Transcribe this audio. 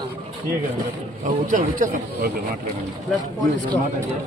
వచ్చేస్తాను. ఓకే, మాట్లాడండి.